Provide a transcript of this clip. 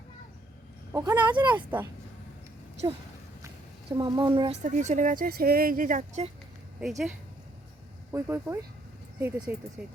ওখানে আছে রাস্তা। চ চ, মাম্মা অন্য রাস্তা দিয়ে চলে গেছে, সেই যে যাচ্ছে, এই যে কই কই কই, সেই তো সেই তো সেই তো।